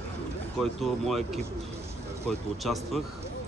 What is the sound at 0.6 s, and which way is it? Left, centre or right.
Speech, centre.